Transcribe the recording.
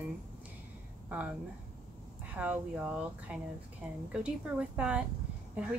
And how we all kind of can go deeper with that and how we